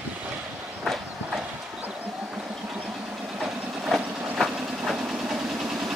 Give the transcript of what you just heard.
(no speech)